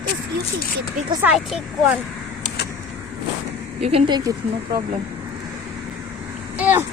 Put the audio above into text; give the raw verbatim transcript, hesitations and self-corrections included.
If you take it because I take one. You can take it, no problem. Ugh.